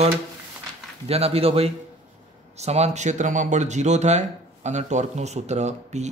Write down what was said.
ધ્યાન આપી દો ભાઈ, સમાન ક્ષેત્રમાં બળ 0 થાય અને ટોર્કનું સૂત્ર પી.